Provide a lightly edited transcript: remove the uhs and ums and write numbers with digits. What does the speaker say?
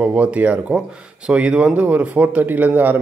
வர்த்தியாக இருக்கும். ஸோ இது வந்து ஒரு 4:30லேருந்து.